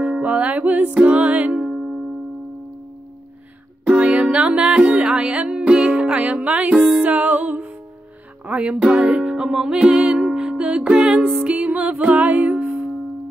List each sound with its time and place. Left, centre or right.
0.2 s music: right
1.6 s music: centre
3.8 s music: right